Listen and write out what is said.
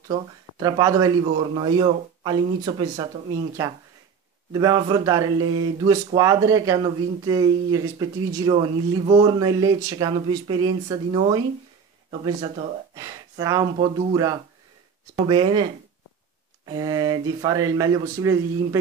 Tra Padova e Livorno. E io all'inizio ho pensato, minchia, dobbiamo affrontare le due squadre che hanno vinto i rispettivi gironi, Livorno e Lecce, che hanno più esperienza di noi. E ho pensato, sarà un po' dura. Speriamo bene, di fare il meglio possibile, di impegnare.